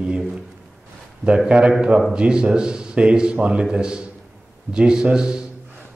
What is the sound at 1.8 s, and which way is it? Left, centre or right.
Speech, centre.